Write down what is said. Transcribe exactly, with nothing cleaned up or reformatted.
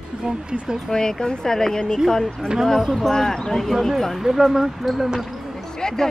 Grand Christophe. Oui, comme ça, le unicorn, on doit voir le unicorn. Lève la main, lève la main.